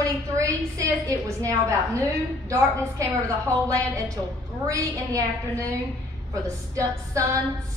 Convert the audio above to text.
23 says, it was now about noon. Darkness came over the whole land until 3 in the afternoon, for the sun